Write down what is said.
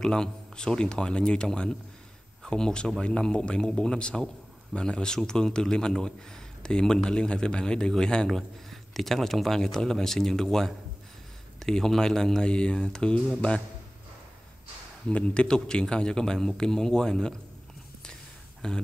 Long, số điện thoại là như trong ảnh 0167517145. Bạn này ở Xuân Phương, Từ Liêm, Hà Nội. Thì mình đã liên hệ với bạn ấy để gửi hàng rồi. Thì chắc là trong vài ngày tới là bạn sẽ nhận được quà. Thì hôm nay là ngày thứ ba, mình tiếp tục triển khai cho các bạn một cái món quà nữa.